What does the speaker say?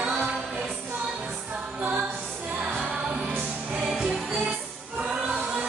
Nothing's gonna stop us now. And if this world